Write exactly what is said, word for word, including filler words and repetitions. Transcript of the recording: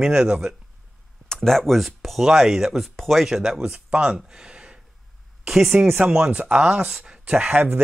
Minute of it. That was play, that was pleasure, that was fun. Kissing someone's ass to have